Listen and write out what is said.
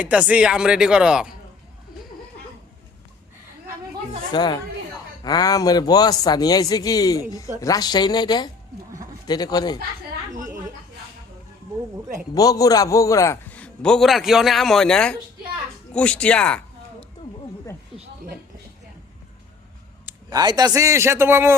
আইতাছি, am ready করো। আম রে বস নিয়ে আইছে কি রাজশাহী না এটা? এটা করে বগুড়া। বগুড়া, বগুড়ার কি অনেক আম হয় না? কুষ্টিয়া। আইতাছি সেতু মামু।